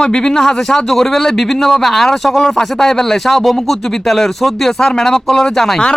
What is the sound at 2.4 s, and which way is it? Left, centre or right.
Speech, centre.